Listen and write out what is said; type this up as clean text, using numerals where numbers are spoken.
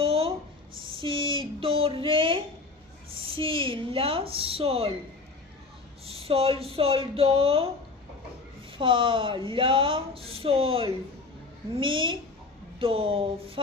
Do, si, do, re, si, la, sol. Sol, sol, do, fa, la, sol, mi, do, fa.